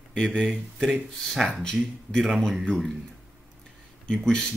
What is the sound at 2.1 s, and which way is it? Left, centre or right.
Speech, centre.